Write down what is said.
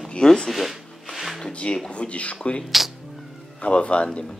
Mbwira, sibyo? Tugiye kuvugisha ukuri nk'abavandimwe.